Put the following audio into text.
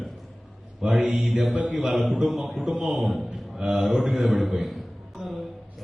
వాడి ఈ దెబ్బకి వాళ్ళ కుటుంబం రోడ్డు మీద పడిపోయింది.